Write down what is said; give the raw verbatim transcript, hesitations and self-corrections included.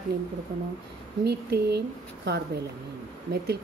Name கொடுக்கணும்? Methane கார்பைலமீன், methyl.